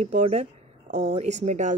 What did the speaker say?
Powder और इसमें डाल।